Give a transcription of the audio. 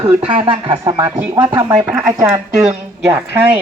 คือท่านั่งขัดสมาธิว่าทำไมพระอาจารย์จึงอยากให้